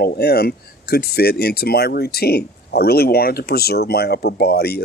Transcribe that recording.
M could fit into my routine. I really wanted to preserve my upper body.